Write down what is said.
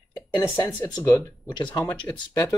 In a sense, it's good, which is how much it's better.